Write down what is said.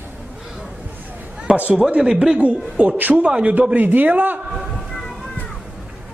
Pa su vodili brigu o čuvanju dobrih djela.